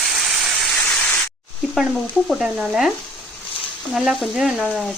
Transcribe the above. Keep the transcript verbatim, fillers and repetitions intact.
இப்போ நம்ம உப்பு போட்டதுனால நல்லா கொஞ்சம் நல்லா.